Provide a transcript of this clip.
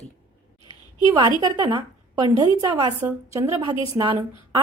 ही वारी करताना पंढरीचा वास, चंद्रभागे स्नान.